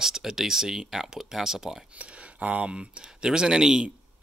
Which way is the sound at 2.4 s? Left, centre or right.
Right.